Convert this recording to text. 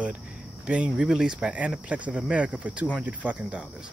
Being re-released by Aniplex of America for 200 fucking dollars.